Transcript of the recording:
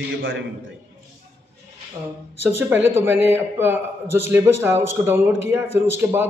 के बारे में बताइए। सबसे पहले तो मैंने जो सिलेबस था उसको डाउनलोड किया, फिर उसके बाद।